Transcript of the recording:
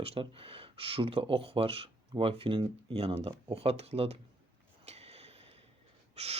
Arkadaşlar, şurada ok var. Wi-Fi'nin yanında oka tıkladım.